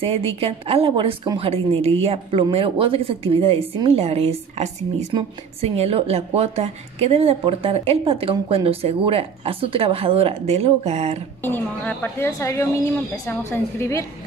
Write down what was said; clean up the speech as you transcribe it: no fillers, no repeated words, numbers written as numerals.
Se dedican a labores como jardinería, plomero u otras actividades similares. Asimismo, señaló la cuota que debe de aportar el patrón cuando asegura a su trabajadora del hogar. Mínimo, a partir del salario mínimo empezamos a inscribir.